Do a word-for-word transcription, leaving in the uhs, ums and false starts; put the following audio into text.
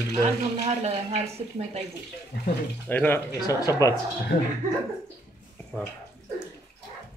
عندهم نهار نهار السبت ما يطيبوش. أنا شبات.